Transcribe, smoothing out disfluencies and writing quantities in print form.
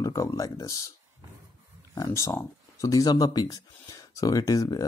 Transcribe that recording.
Curve like this, and so on. So these are the peaks. So it is.